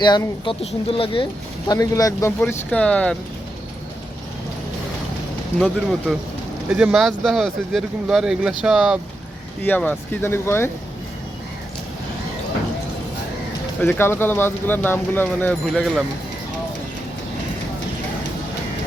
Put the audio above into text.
এখন কত সুন্দর লাগে, পানিগুলো একদম পরিষ্কার, নদীর মতো। এই যে মাছ দেখা আছে যেরকম লড়ে, এগুলা সব ইয়া মাছ, কি জানি কয়, ওই যে কালো কালো মাছগুলোর নামগুলো মানে ভুলে গেলাম।